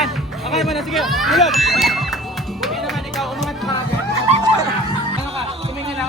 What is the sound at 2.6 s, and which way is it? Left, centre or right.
Music, centre.